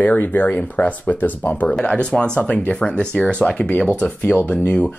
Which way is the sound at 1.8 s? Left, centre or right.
Left.